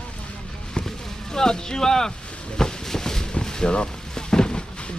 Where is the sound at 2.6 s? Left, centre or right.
Centre.